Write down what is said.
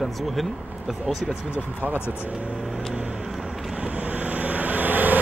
Dann so hin, dass es aussieht, als würden sie auf dem Fahrrad sitzen.